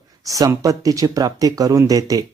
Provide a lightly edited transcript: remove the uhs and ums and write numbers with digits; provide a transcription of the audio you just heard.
संपत्तीची प्राप्ती करून देते.